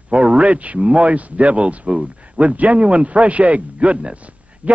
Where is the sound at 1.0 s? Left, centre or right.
Right.